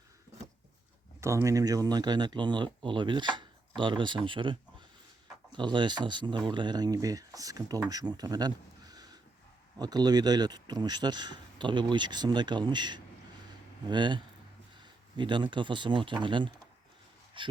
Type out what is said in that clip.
Tahminimce bundan kaynaklı olabilir. Darbe sensörü. Kaza esnasında burada herhangi bir sıkıntı olmuş muhtemelen. Akıllı vidayla tutturmuşlar. Tabi bu iç kısımda kalmış. Ve vidanın kafası muhtemelen şu.